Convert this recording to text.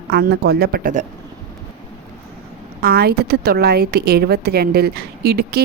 അന്ന് കൊല്ലപ്പെട്ടത്. 1972-ൽ ഇടുക്കി.